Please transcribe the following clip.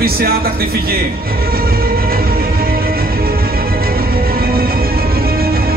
Σε άτακτη φυγή.